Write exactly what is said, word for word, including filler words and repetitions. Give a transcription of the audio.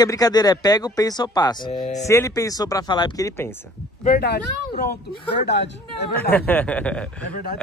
A brincadeira é pego, penso ou passo. É... Se ele pensou pra falar é porque ele pensa. Verdade. Não. Pronto. Verdade. Não. É verdade. É verdade.